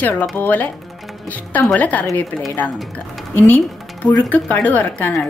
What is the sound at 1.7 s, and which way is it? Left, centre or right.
A woman's voice, centre.